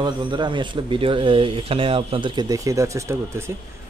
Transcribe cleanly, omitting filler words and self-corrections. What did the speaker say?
বন্ধুরা, আমি আসলে ভিডিও এখানে আপনাদেরকে দেখিয়ে দেওয়ার চেষ্টা করতেছি।